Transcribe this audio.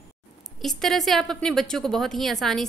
इस तरह से आप अपने बच्चों को बहुत ही आसानी